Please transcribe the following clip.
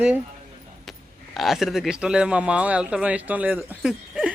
ఆశ్రితకి ఇష్టం లేదు, మా మామ వెళ్తడం ఇష్టం లేదు.